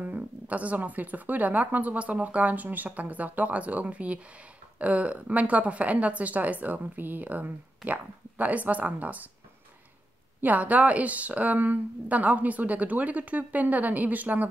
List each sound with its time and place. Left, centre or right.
0.0 s a woman's voice: right
10.4 s a woman's voice: right